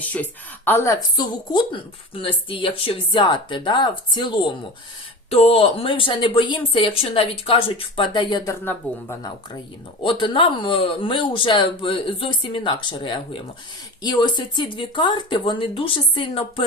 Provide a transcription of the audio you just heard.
Щось. Але в совокупності, якщо взяти, да, в цілому, то ми вже не боїмося, якщо навіть кажуть, впаде ядерна бомба на Україну. От ми вже зовсім інакше реагуємо. І ось оці дві карти, вони дуже сильно.